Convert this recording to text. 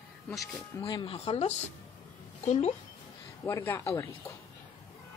مشكلة. المهم هخلص كله وارجع اوريكم.